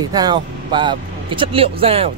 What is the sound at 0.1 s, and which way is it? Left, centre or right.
A man's voice, centre.